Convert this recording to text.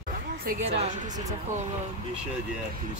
To get on because it's a full load. You should, yeah.